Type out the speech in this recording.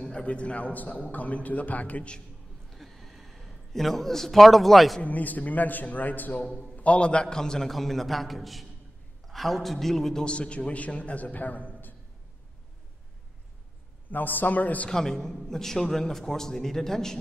And everything else that will come into the package. You know, this is part of life. It needs to be mentioned, right? So all of that comes in and comes in the package. How to deal with those situations as a parent. Now summer is coming. The children, of course, they need attention.